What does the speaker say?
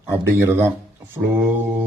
அப்படிங்கிறதான். ஃப்ளோ.